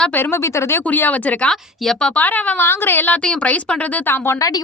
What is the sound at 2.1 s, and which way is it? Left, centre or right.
Speech, left.